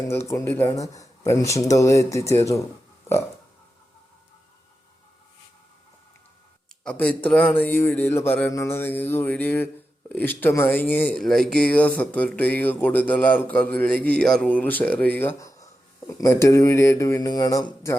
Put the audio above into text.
അക്കൗണ്ടിലാണ് pension തുക എത്തിച്ചേരുക. അപ്പോൾ ഇത്രയാണ് ഈ വീഡിയോയിൽ പറയാനുള്ളത്. നിങ്ങൾക്ക് വീഡിയോ ഇഷ്ടമായെങ്കിൽ ലൈക്ക് ചെയ്യുക, സപ്പോർട്ട് ചെയ്യുക, കൂടുതൽ ആൾക്കാരിലേക്ക് ഈ അറിവുകൾ ഷെയർ ചെയ്യുക. മറ്റൊരു വീഡിയോ ആയിട്ട് വീണ്ടും കാണാം.